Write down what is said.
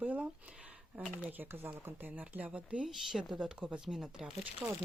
Як я казала, контейнер для води. Ще додаткова зміна тряпочка.